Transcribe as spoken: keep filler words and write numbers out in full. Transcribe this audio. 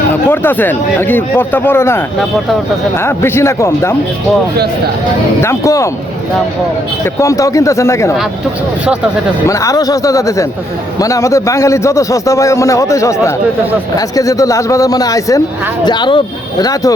পড়তাছেন আর কি, পড়তা পড়ো না? না, পড়তা পড়তাছে না। হ্যাঁ, বেশি না কম দাম? কম। দাম কম। দাম কম। তো কম তাও কিনতেছেন না কেন? আর সস্তা চাইতেছে। মানে আরো সস্তা যাতেছেন, মানে আমাদের বাঙালি যত সস্তা পায় মানে অতই সস্তা। আজকে যেহেতু লাস্ট বাজার মানে আইছেন যে আরো রাত হোক।